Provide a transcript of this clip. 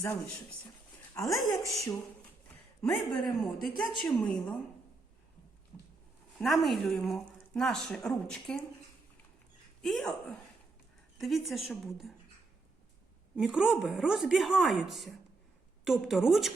Залишився. Але якщо ми беремо дитяче мило, намилюємо наші ручки і дивіться, що буде. Мікроби розбігаються. Тобто ручка.